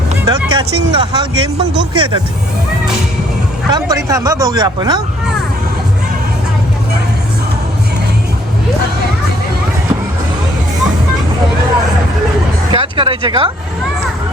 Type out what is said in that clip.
Duck catching हा game पण खूप खेळतात. थांब परी, थांबा, बघूया आपण. हा, कॅच करायचे का?